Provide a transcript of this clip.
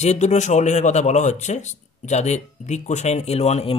যে দুটো সরলরেখার কথা বলা হচ্ছে যাদের দিক cosine L1 M।